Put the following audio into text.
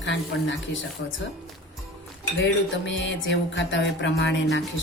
ખાંડ પણ નાખી શકો છો. ગળ્યું તમે જેવું ખાતા હોય એ પ્રમાણે નાખી.